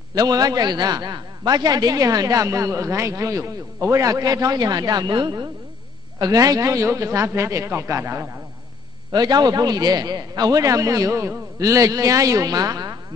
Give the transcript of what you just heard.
လ်ုမွဲဘးကၠဲၫကစၪ ဘၪဆဲၫဒဲယဟန္တမူၭအဂဲးကၠိယိၩ အဝ့ၫဒၪကဲထီၪ့ယဟန္တမူၭ အဂဲးကၠိယိၩ ကစၪဖျဲၪဒဲကီၪကၪဒၪလီၫ. အကၠီဝ့ၫဖိၪလံၩဒဲ အဝ့ၫဒၪမူၭယိၩ လၧကၠၩယိၩမၩ